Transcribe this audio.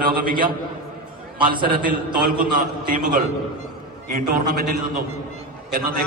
പുരോഗമിക്കാം. മത്സരത്തിൽ തോൽക്കുന്ന ടീമുകൾ ഈ ടൂർണമെന്റിൽ നിന്നും എന്ന.